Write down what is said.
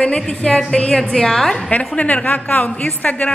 venetihair.gr. Έχουν ενεργά account Instagram.